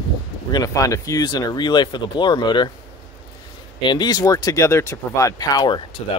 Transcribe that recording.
We're gonna find a fuse and a relay for the blower motor. And these work together to provide power to that